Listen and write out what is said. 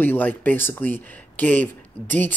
Like basically gave details.